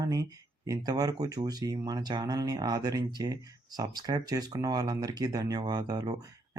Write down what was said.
ఇంతవరకు చూసి మన ఛానల్ని ఆదరించి సబ్స్క్రైబ్ చేసుకున్న వాళ్ళందరికీ ధన్యవాదాలు.